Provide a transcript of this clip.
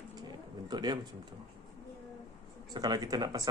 Okay, bentuk dia macam tu. So kalau kita nak pasang